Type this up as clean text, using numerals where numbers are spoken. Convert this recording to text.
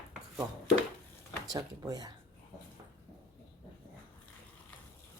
그거 저기 뭐야.